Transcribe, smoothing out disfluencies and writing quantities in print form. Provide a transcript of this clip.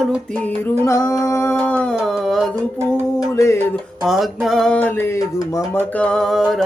తీరునా, అదుపు లేదు ఆజ్ఞ లేదు మమకార.